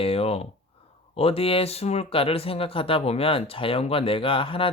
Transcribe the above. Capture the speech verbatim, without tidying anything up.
어디에 숨을까를 생각하다 보면 자연과 내가 하나.